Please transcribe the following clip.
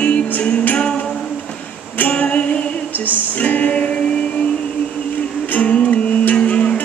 Need to know what to say.